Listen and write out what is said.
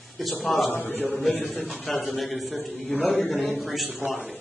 It's a positive, because you have a negative 50 times a negative 50. You know you're going to increase the quantity.